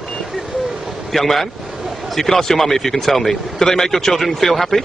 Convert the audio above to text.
Young man, so you can ask your mummy if you can tell me. Do they make your children feel happy?